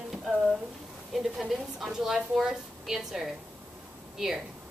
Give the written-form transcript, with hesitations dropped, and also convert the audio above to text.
Of Independence on July 4th? Answer. Year.